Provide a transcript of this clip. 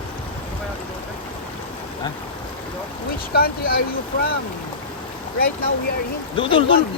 Ha? Which country are you from? Right now we are in Dul, dul, dul.